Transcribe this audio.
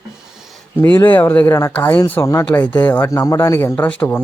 మీలో ఎవరి దగ్గర కాయిన్స్ ఉన్నట్లయితే వాటిని అమ్మడానికి ఇంట్రెస్ట్.